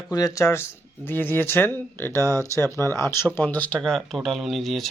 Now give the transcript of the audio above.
Courier charge দিয়ে দিয়েছেন। এটা হচ্ছে আপনার 850 টাকা টোটাল উনি দিয়েছেন।